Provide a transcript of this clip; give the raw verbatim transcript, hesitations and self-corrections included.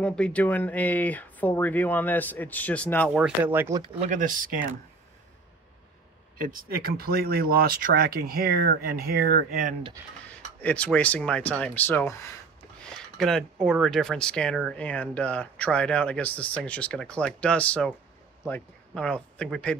Won't be doing a full review on this. It's just not worth it. Like, look, look at this scan. It's it completely lost tracking here and here, and it's wasting my time. So I'm gonna order a different scanner and uh, try it out. I guess this thing's just gonna collect dust. So, like, I don't know, I think we paid